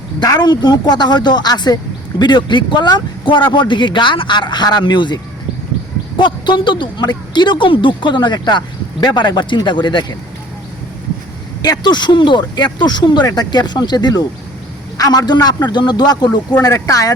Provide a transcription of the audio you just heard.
দারুণ কোনো কথা হয়তো আছে। ভিডিও ক্লিক করলাম, করার পর দেখি গান আর হারাম মিউজিক। অত্যন্ত মানে কীরকম দুঃখজনক একটা ব্যাপার, একবার চিন্তা করে দেখেন। এত সুন্দর, এত সুন্দর একটা ক্যাপশন সে দিল, আমার জন্য আপনার জন্য দোয়া করলো, কোরআনের একটা আয়াত।